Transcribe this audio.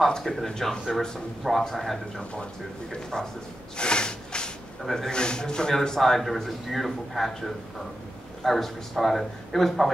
Hop, skip, and a jump. There were some rocks I had to jump onto to get across this stream. But anyways, just on the other side, there was this beautiful patch of Iris cristata. It was probably